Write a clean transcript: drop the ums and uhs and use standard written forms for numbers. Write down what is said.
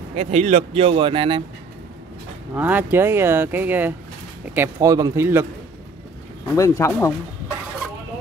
Cái thủy lực vô rồi nè anh em. Đó, chế cái kẹp phôi bằng thủy lực. Không biết còn sống không.